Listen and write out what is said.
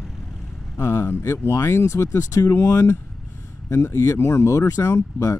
It whines with this 2-to-1, and you get more motor sound, but